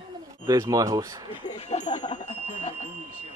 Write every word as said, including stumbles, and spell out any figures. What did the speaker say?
There's my horse.